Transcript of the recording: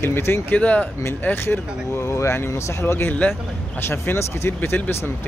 كلمتين كده من الآخر، ويعني ونصيحة لوجه الله، عشان في ناس كتير بتلبس لما.